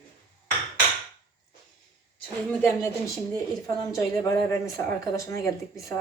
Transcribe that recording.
Çayımı demledim şimdi. İrfan amca ile beraber mesela arkadaşına geldik bir saat.